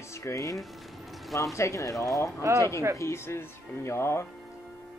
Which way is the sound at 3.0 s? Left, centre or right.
Left.